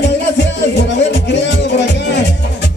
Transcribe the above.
Gracias por haber creado por acá.